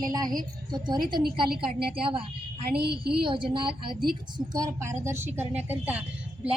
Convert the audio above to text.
आहे तो त्वरित निकाली काढण्यात यावा आणि ही योजना अधिक सुकर पारदर्शी करण्याकरिता ब्लॅक.